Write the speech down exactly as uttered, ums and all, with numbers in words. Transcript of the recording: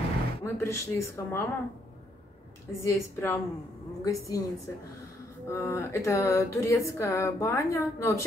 Мы пришли с хамама. Здесь прям в гостинице. Это турецкая баня. Но вообще